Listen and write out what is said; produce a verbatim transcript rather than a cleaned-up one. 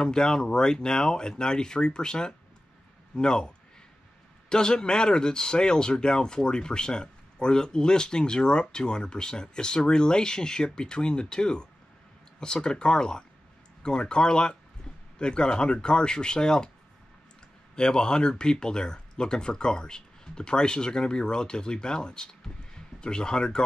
Come down right now at ninety-three percent? No. Doesn't matter that sales are down forty percent or that listings are up two hundred percent. It's the relationship between the two. Let's look at a car lot. Go in a car lot, they've got a hundred cars for sale. They have a hundred people there looking for cars. The prices are gonna be relatively balanced. If there's a hundred cars